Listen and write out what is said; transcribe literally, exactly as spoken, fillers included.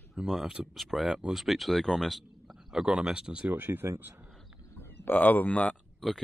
We might have to spray it. We'll speak to the agronomist, agronomist and see what she thinks. But other than that, looking